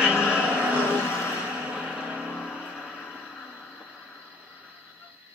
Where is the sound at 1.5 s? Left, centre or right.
Right.